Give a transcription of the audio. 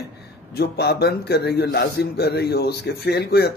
जो पाबंद कर रही हो, लाजिम कर रही हो, उसके फेल को या।